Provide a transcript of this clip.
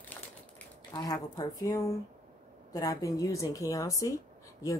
I have a perfume that I've been using. Can y'all see? Your